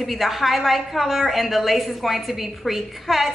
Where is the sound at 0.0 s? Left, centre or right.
Centre.